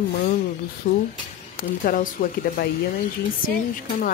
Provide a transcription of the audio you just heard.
Mano do Sul, no litoral sul aqui da Bahia, né, de ensino de canoagem.